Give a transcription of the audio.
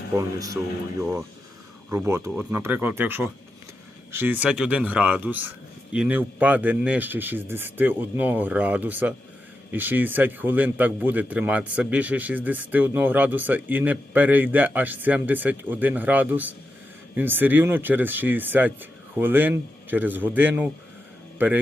Повністю його роботу. От, наприклад, якщо 61 градус і не впаде нижче 61 градуса, і 60 хвилин так буде триматися більше 61 градуса і не перейде аж 71 градус, він все рівно через 60 хвилин, через годину.